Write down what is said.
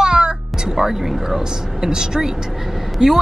Two arguing girls in the street. You